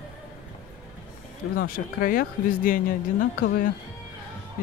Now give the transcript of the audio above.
В наших краях везде они одинаковые.